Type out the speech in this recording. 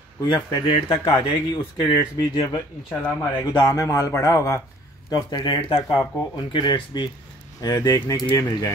कोई हफ्ते डेढ़ तक आ जाएगी। उसके रेट्स भी जब इंशाल्लाह हमारे गोदाम में माल पड़ा होगा तो हफ्ते डेढ़ तक आपको उनके रेट्स भी देखने के लिए मिल जाएंगे।